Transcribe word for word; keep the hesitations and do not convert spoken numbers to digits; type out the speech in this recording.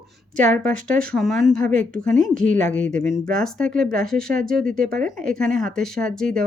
চার পাঁচটা সমানভাবে একটুখানি ঘি লাগিয়ে দেবেন। ব্রাশ থাকলে ব্রাশের সাহায্যেও দিতে পারেন, এখানে হাতের সাহায্যেই দেওয়া।